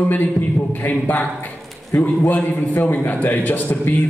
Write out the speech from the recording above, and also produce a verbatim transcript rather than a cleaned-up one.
Many people came back who weren't even filming that day just to be.